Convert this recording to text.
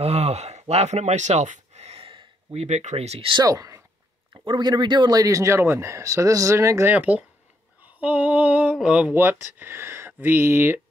Oh, laughing at myself. Wee bit crazy. So, what are we going to be doing, ladies and gentlemen? So this is an example of what the